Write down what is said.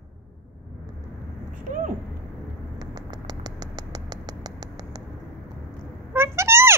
What you doing?